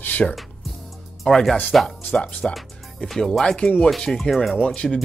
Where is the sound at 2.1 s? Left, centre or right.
Centre.